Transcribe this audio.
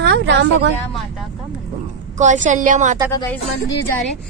हाँ, राम भगवान माता का मंदिर, कौशल्या माता का गाइस मंदिर जा रहे हैं।